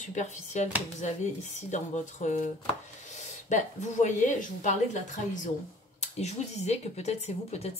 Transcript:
Superficielle que vous avez ici dans votre... Ben, vous voyez, je vous parlais de la trahison. Et je vous disais que peut-être c'est vous, peut-être